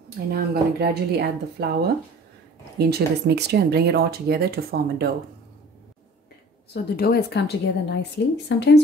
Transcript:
And now I'm going to gradually add the flour into this mixture and bring it all together to form a dough. So the dough has come together nicely. Sometimes